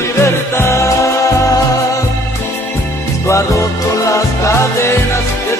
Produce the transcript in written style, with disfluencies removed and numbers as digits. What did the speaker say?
Libertad. Cristo ha roto las cadenas que